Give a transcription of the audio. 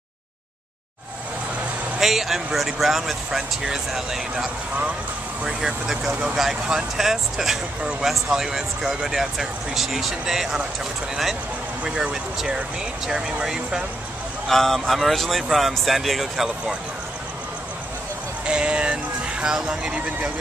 Hey, I'm Brody Brown with FrontiersLA.com. We're here for the Go-Go Guy contest for West Hollywood's Go-Go Dancer Appreciation Day on October 29th. We're here with Jeremy. Jeremy, where are you from? I'm originally from San Diego, California. And how long have you been go-go